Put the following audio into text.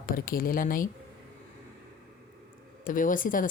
वापर केलेला नाही. तर व्यवस्थित आता.